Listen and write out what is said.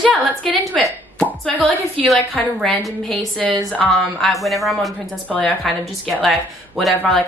Yeah, let's get into it. So I got like a few like kind of random pieces. Whenever I'm on Princess Polly, I kind of just get like whatever like